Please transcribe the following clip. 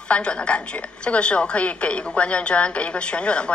翻转的感觉。这个时候可以给一个关键帧，给一个旋转的关。